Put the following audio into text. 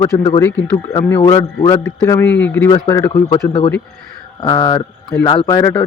পছন্দ করি, কিন্তু আমি ওড়ার দিক থেকে আমি গিরিবাজ পায়রাটা খুবই পছন্দ করি। আর এই লাল পায়রাটা।